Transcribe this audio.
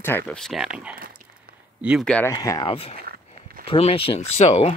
Type of scanning. You've got to have permission. So